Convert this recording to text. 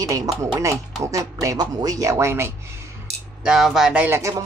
Đèn bắt muỗi này, của cái đèn bắt muỗi dạ quang này. Và đây là cái bóng.